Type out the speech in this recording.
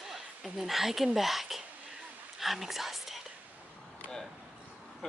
And then hiking back. I'm exhausted. Yeah.